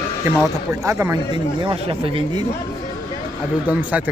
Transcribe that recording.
Tem uma outra portada, mas não tem ninguém, eu acho que já foi vendido. Aí o dono sai também.